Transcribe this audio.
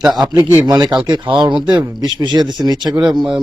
তা আপনি কি মানে কালকে খাওয়ার মধ্যে বিষ মিশিয়ে দিচ্ছেন ইচ্ছা করে?